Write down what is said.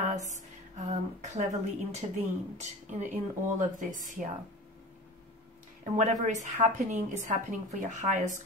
Has cleverly intervened in all of this here. And whatever is happening is happening for your highest